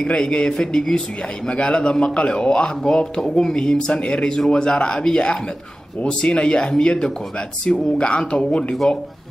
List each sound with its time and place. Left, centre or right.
0.0 s speech: left